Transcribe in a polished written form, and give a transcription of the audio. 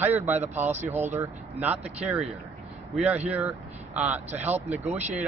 Hired by the policyholder, not the carrier. We are here to help negotiate.